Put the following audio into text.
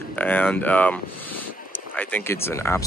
And I think it's an